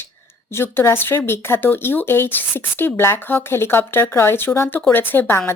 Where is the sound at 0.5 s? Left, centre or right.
Left.